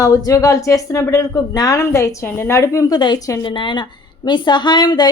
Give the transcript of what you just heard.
ఉద్యోగాలు చేస్తున్న బిడ్డలకు జ్ఞానం దయచేయండి, నడిపింపు దయచేయండి నాయన. మీ సహాయం.